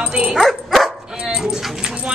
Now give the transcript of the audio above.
And we want